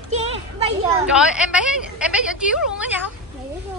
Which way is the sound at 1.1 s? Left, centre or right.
Centre.